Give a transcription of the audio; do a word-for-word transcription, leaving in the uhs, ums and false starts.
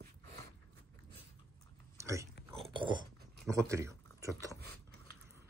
はい、ここ、残ってるよ。ちょっと。